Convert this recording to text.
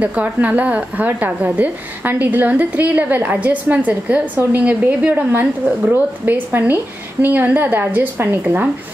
இந்த காட்னால ஹர்ட் ஆகாது. அண்ட் இதில் வந்து 3 லெவல் அட்ஜஸ்ட்மெண்ட்ஸ் இருக்குது. ஸோ நீங்கள் பேபியோட month growth base பண்ணி நீங்கள் வந்து அதை அட்ஜஸ்ட் பண்ணிக்கலாம்.